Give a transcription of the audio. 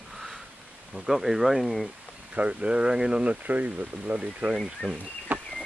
I've got my raincoat there hanging on the tree, but the bloody train's coming.